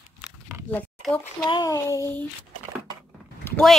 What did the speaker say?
Let's go play. Wait.